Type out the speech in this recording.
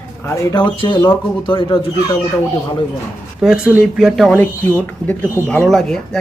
আর এটা হচ্ছে নর কবুতর, এটা জুটিটা মোটামুটি ভালোই বড়। তো অ্যাকচুয়ালি এই পেয়ারটা অনেক কিউট, দেখতে খুব ভালো লাগে।